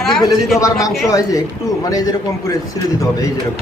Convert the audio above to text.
ফেলে দিতে হবে। আর মাংস হয় যে একটু মানে এই যেরকম করে ছেড়ে দিতে হবে, এই যেরকম।